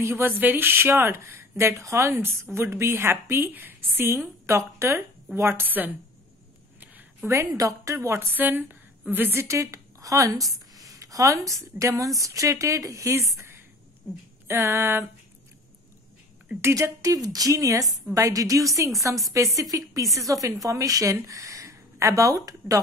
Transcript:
He was very sure that Holmes would be happy seeing Dr. Watson. When Dr. Watson visited Holmes, Holmes demonstrated his deductive genius by deducing some specific pieces of information about Dr.